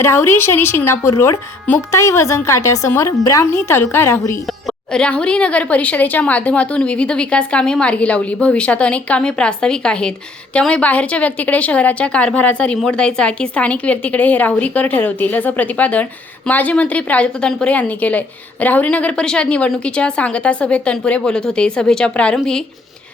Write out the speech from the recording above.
Rahuri Shani Shingnapur road, Muktai वजन काट्यासमोर, ब्राह्मणी, तालुका राहुरी. राहुरी नगर परिषदेच्या माध्यमातून विविध विकास कामे मार्गी लावली. भविष्यात अनेक कामे प्रास्ताविक आहेत. त्यामुळे बाहेरच्या व्यक्तीकडे शहराच्या कारभाराचा रिमोट द्यायचा की स्थानिक व्यक्तीकडे हे राहुरीकर ठरवतील, असं प्रतिपादन माजी मंत्री प्राजक्त तनपुरे यांनी केलंय. राहुरी नगर परिषद निवडणुकीच्या सांगता सभेत तनपुरे बोलत होते. सभेच्या प्रारंभी.